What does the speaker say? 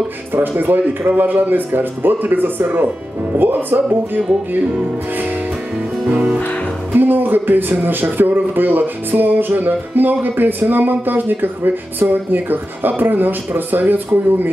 Страшный злой и кровожадный скажет: вот тебе за сырок, вот за буги-вуги. Много песен о шахтерах было сложено, много песен о монтажниках, высотниках, а про наш, про советскую.